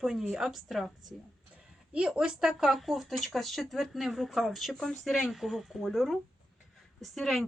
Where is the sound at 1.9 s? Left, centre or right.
Centre.